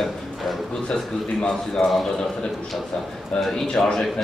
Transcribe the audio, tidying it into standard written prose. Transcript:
Գուցե սկզբի մասին անդրադարձել եք, ուշացա։ Ինչ արժեքներ։